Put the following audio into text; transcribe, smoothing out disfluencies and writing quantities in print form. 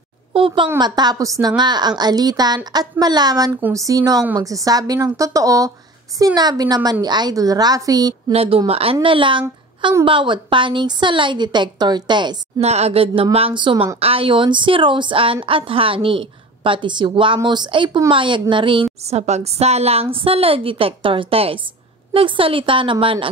Upang matapos na nga ang alitan at malaman kung sino ang magsasabi ng totoo, sinabi naman ni Idol Raffy na dumaan na lang ang bawat panig sa lie detector test na agad namang sumang-ayon si Rose Ann at Honey. Pati si Whamos ay pumayag na rin sa pagsalang sa lie detector test. Nagsalita naman ang